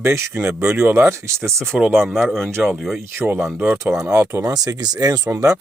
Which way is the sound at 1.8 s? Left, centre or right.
Right.